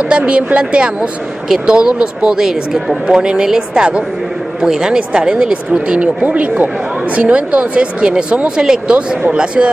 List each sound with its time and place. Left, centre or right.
0.1 s speech: right